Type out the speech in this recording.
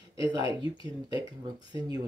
It's like they can send you